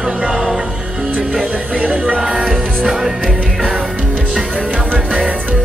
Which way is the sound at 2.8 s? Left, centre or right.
Centre.